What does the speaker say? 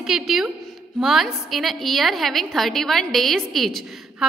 Consecutive months in a year having 31 days each.